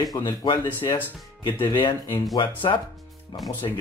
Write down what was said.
Con el cual deseas que te vean en WhatsApp. Vamos a ingresar.